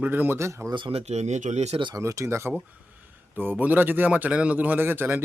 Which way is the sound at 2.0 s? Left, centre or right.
Right.